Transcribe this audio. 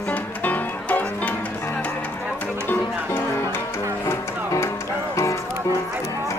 Absolutely not.